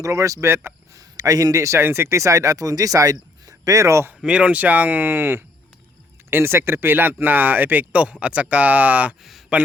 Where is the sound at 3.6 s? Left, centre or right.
Right.